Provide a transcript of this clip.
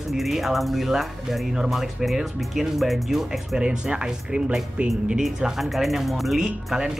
Sendiri, alhamdulillah dari Normal Experience bikin baju experience-nya ice cream Blackpink. Jadi silakan kalian yang mau beli, kalian.